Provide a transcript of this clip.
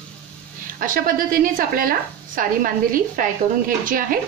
अशा पद्धतीनेच आपल्याला सारी मांदेली फ्राय करून घ्यायची आहे.